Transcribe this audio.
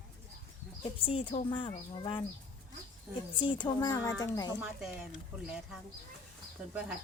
FC โทรมาบอกเมื่อวาน FC โทรมาว่าจังไหน โทรมาแต่คนแหลทางเพิ่นไปหา